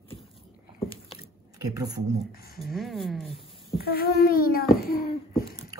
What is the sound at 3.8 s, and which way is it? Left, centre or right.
A child's voice, left.